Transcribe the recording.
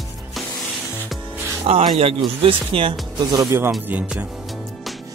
A jak już wyschnie, to zrobię Wam zdjęcie.